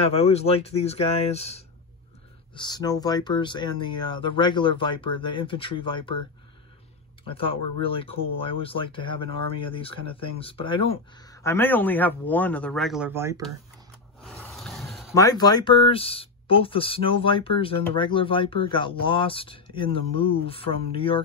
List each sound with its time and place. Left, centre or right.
0.0 s speech: centre
7.2 s speech: centre
14.2 s a sound: centre
15.1 s speech: centre